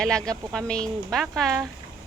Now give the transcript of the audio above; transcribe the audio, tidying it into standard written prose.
Alaga po kaming baka.